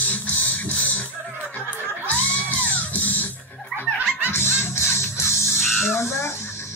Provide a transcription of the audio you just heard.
Et on va.